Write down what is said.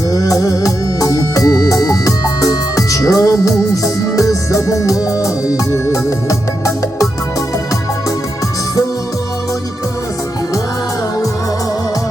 Чомусь не забуває. Соловонька співала.